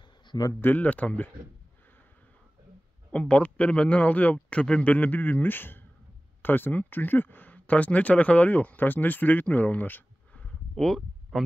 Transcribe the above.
Bunlar deliler tam bir. Ama Barut beni benden aldı ya, köpeğin beline bir binmiş Tyson'ın. Çünkü Tyson'la hiç alakaları yok. Tyson'la hiç süre gitmiyor onlar. O.